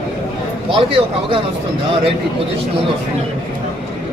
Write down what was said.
వాళ్ళకి ఒక అవగాహన వస్తుంది, రైట్, ఈ పొజిషన్ వస్తుంది.